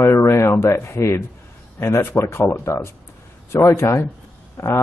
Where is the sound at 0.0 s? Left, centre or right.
Left.